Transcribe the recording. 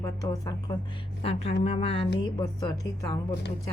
bhagavato sāvakasaṅgho, saṅghaṃ namāmi. บทสวดที่ 2 บทบูชา